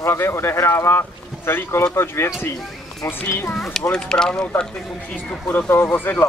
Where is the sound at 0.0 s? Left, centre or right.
Left.